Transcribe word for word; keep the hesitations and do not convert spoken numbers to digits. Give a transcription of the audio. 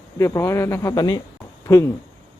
เรียบร้อยแล้วนะครับ ตอนนี้พึ่ง